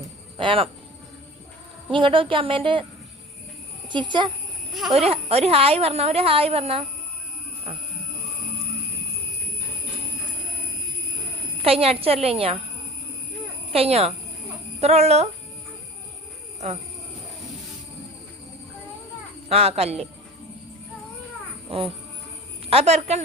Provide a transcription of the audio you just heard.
വേണം. ഇനി ഇങ്ങോട്ട് നോക്കി അമ്മേന്റെ ചിരിച്ച ഒരു ഹായ് പറഞ്ഞ, ഒരു ഹായ് പറഞ്ഞ. ആ, കഴിഞ്ഞ അടിച്ചല്ലേ? കഴിഞ്ഞോ? കഴിഞ്ഞോ? ഇത്രേ ഉള്ളൂ. ആ ആ കല്ല്. അത് പെറുക്കണ്ട.